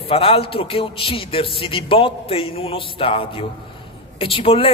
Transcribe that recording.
Far altro che uccidersi di botte in uno stadio. E Cipollè.